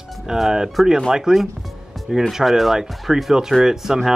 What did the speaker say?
Pretty unlikely. You're gonna try to like pre-filter it somehow.